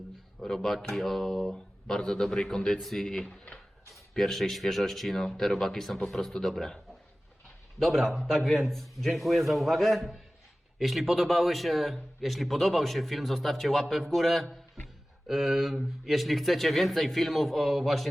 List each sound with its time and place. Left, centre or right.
0.3 s speech: centre
3.2 s a sound: left
4.1 s a man's voice: centre
7.8 s a man's voice: centre